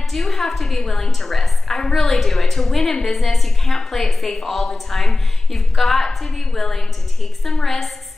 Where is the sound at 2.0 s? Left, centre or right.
Centre.